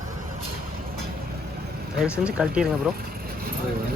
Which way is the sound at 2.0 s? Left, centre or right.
Centre.